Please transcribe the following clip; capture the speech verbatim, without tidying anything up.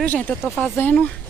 Gente, eu tô fazendo.